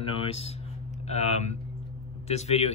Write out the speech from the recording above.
Noise. This video